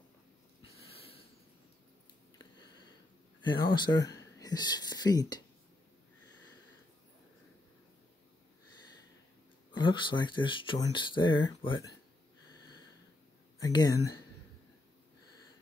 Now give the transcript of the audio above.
And also his feet. Looks like there's joints there, but again,